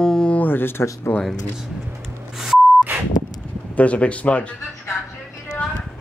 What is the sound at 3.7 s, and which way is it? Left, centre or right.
Speech, centre.